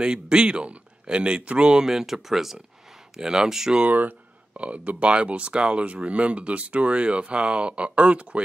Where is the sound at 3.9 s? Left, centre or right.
Right.